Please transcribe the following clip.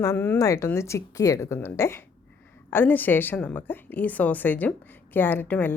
നന്നായിട്ടൊന്ന് ചിക്കി എടുക്കുന്നുണ്ടേ. അതിന് ശേഷം നമുക്ക് ഈ സോസേജും ക്യാരറ്റും എല്ലാം.